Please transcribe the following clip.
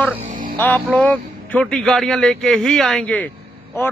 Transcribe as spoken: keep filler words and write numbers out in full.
और आप लोग छोटी गाड़ियां लेके ही आएंगे। और।